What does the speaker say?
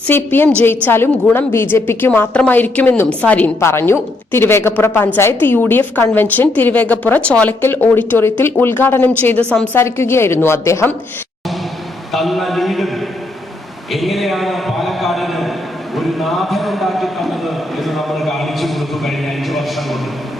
CPM ജയിച്ചാലും ഗുണം ബിജെപിക്ക് മാത്രമായിരിക്കുമെന്നും സരീൻ പറഞ്ഞു. Thiruvegappura panchayat UDF convention Thiruvegappura Cholakkal ഓഡിറ്റോറിയത്തിൽ ഉദ്ഘാടനം ചെയ്ത് സംസാരിക്കുകയായിരുന്നു അദ്ദേഹം. തന്ന ലീഡ് എങ്ങനെയാണ് പാലക്കാടിന് ഒരു നാഥനുണ്ടാക്കി തന്നത് എന്ന് നമ്മൾ കാണിച്ചു കൊടുത്തു കഴിഞ്ഞ 5 വർഷം കൊണ്ട്.